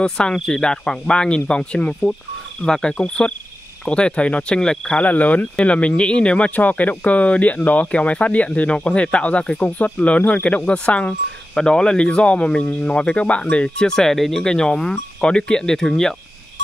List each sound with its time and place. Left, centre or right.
0.0 s speech: centre
5.0 s speech: left; by 16.2 s centre